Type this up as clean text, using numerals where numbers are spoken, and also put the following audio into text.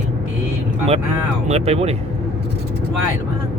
ปิง บักนาว เหมิดไปบุนี่ ไหวหรือมั้ง